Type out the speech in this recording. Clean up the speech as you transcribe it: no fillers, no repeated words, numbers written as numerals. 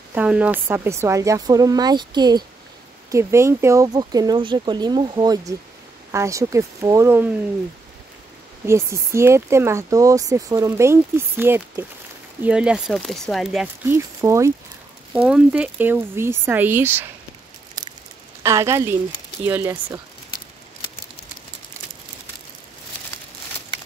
Então, nossa, pessoal, já foram mais que 20 ovos que nós recolhimos hoje. Acho que foram 17 mais 12, foram 27. E olha só, pessoal, de aqui foi onde eu vi sair a galinha. E olha só.